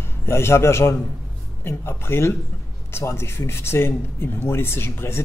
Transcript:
Ja, ich habe ja schon im April 2015 im Humanistischen Presse.